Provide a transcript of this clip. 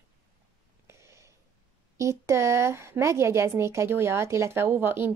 Itt megjegyeznék egy olyat, illetve óva.